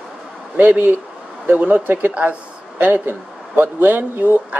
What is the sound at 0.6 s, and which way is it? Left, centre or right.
Speech, right.